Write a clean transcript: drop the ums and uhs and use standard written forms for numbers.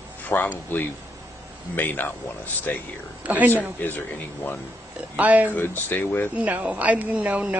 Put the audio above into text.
Probably may not want to stay here. I know. Is there anyone you could stay with? No, I know.